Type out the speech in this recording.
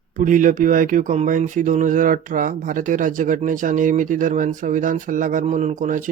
पुढील PYQ combine C 2018. भारतीय राज्यघटनेच्या निर्मितीदरम्यान संविधान सल्लागार म्हणून कोणाची?